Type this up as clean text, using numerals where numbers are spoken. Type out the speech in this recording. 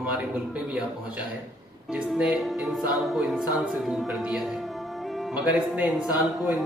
हमारे मुल्क में भी आ पहुंचा है, जिसने इंसान को इंसान से दूर कर दिया है, मगर इसने इंसान को।